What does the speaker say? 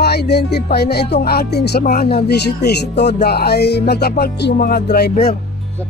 Identify na itong ating samahan ng DCTC TODA ay matapat yung mga driver.